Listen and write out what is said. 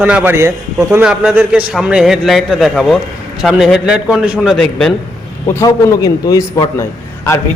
না বাড়িয়ে প্রথমে আপনাদেরকে সামনে হেডলাইটটা দেখাবো। সামনে হেডলাইট কন্ডিশনটা দেখবেন, কোথাও কোনো কিন্তু স্পট নাই। আর।